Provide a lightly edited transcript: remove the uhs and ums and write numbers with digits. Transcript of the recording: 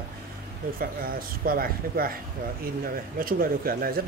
Bên phạm qua bài, left bài và in. Nói chung là điều khiển này rất.